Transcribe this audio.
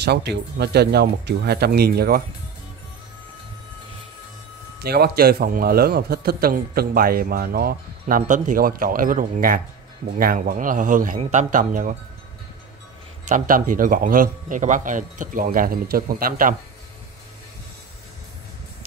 6 triệu, nó trên nhau 1.200.000 nha các bác. Nhưng các bác chơi phòng lớn mà thích trưng bày mà nó nam tính thì các bác chọn FX 1000, 1000 vẫn là hơn hẳn 800 nha các bác. 800 thì nó gọn hơn. Nếu các bác thích gọn gàng thì mình chơi con 800.